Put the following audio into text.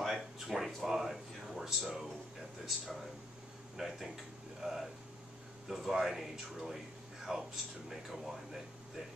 25 or so at this time. And I think the vine age really helps to make a wine that